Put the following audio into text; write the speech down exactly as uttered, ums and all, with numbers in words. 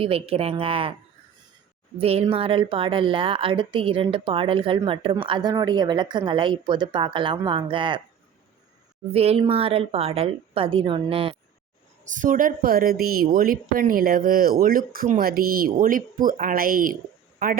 வைக்கிறேங்க. வேல்மாறல் பாடலில் அடுத்து இரண்டு பாடல்கள் மற்றும் அதனுடைய விளக்கங்களை இப்போது பார்க்கலாம் வாங்க. வேல்மாறல் பாடல் பதினொன்று. சுடர்ப்பருதி ஒளிப்ப நிலவு ஒழுகுமதி ஒளிப்பு அலை. அட.